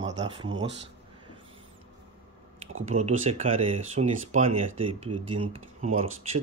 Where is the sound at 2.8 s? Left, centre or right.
Right.